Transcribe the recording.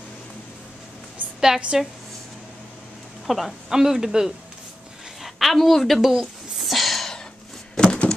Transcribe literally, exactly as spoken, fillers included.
Baxter. Hold on. I moved the boot. I moved the boots.